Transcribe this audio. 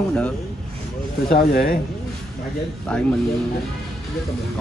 Không được. Tại sao vậy? Tại mình.